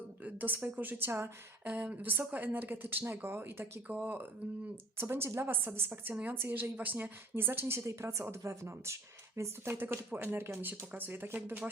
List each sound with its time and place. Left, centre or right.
0.2 s speech: right
3.8 s speech: right
4.9 s speech: right
7.8 s speech: right
9.6 s speech: right
10.6 s speech: right